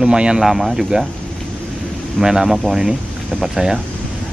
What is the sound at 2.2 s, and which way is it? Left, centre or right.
Speech, centre.